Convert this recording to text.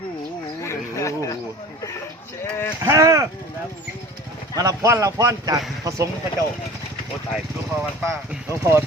มารับพร รับพรจากพระสงฆ์พระเจ้า โอ้ ตาย หลวงพ่อวัดป่า หลวงพ่อวัด